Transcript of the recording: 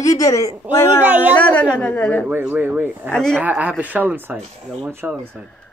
You did it. Wait, no. Wait. I have a shell inside. I got one shell inside.